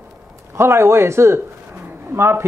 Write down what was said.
后来我也是妈。